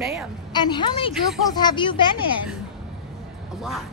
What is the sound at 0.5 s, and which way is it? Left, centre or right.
A woman's voice, centre.